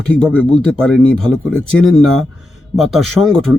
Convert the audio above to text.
সঠিকভাবে বলতে পারেনি, ভালো করে চেনেন না, বা তার সংগঠন।